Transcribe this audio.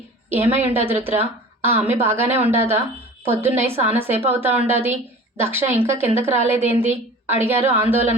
ఏమై ఉండదు రుద్ర? ఆ అమ్మి బాగానే ఉండాదా? పొద్దున్నే సానసేపు అవుతా ఉండాది. దక్ష ఇంకా కిందకు రాలేదేంది? అడిగారు ఆందోళన.